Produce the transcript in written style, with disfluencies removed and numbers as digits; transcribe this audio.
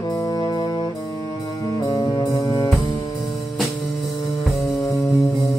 (no speech)